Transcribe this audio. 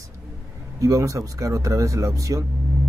Y vamos a buscar otra vez la opción.